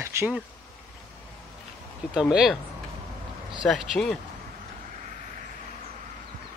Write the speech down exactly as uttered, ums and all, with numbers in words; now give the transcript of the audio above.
Certinho. Aqui também, ó. Certinho.